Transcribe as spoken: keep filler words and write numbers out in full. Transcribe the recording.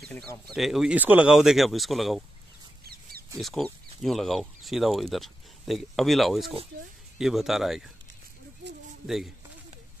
कितने काम कर। इसको लगाओ, देखिए अब इसको लगाओ, इसको यूं लगाओ सीधा हो इधर, देखिए अभी लाओ इसको, ये बता रहा है क्या, देखिए